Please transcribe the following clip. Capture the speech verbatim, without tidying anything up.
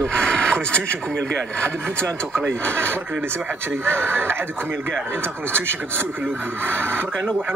Constitution kumeel gaadha. Hadda Puntland oo kale marka la dhisay waxaa jiray axdi kumeel gaadha intaan constitutionka dastuurka loo guurin. Marka innagu waxaan.